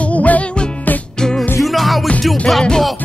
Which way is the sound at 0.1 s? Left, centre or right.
Left.